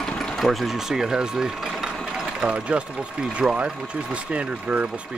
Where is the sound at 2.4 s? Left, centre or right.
Centre.